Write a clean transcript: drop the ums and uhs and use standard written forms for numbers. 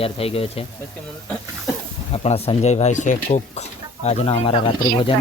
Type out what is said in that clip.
તૈયાર થઈ ગયો છે. આપણા સંજયભાઈ છે કુક આજના અમારા રાત્રિ ભોજન.